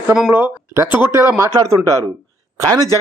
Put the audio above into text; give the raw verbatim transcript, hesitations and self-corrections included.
క్రమంలో రెచ్చగొట్టేలా మాట్లాడుతుంటారు. కానీ జగన్